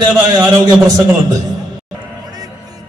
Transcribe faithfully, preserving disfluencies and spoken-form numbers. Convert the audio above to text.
ആരോഗ്യ പ്രശ്നങ്ങളുണ്ട്.